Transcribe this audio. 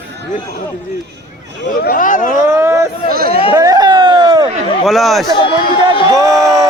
পলাশ গোল।